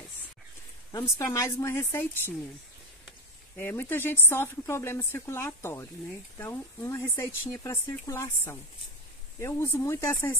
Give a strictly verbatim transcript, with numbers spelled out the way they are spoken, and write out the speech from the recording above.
Vamos para mais uma receitinha. É, muita gente sofre com problema circulatório, né? Então, uma receitinha para circulação. Eu uso muito essa receita.